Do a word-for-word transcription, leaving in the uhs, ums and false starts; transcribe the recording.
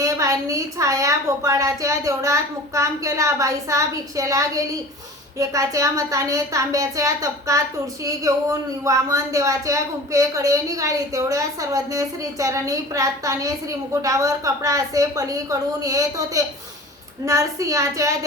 बाईंनी छाया गोपाळाच्या देवळात मुक्काम केला. बाईसा भिक्षेला गेली. एकाच्या मताने तांब्याच्या तबकात तुळशी घेऊन वामन देवाच्या गुंफेकडे निघाली. तेवढ्यात सर्वज्ञ श्रीचरणी प्रार्थाने श्रीमुकुटावर कपडा असे पलीकडून येत होते. नरसिंहाच्या.